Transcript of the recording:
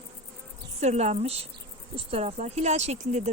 Sırlanmış üst taraflar. Hilal şeklindedir.